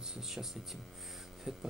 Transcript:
Сейчас этим.